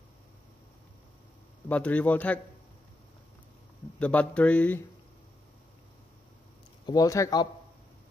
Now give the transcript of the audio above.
The battery voltage of